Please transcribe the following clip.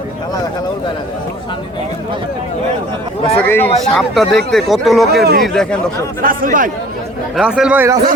দর্শক, এই সাপটা দেখতে কত লোকের ভিড় দেখেন দর্শক। রাসেল ভাই, রাসেল।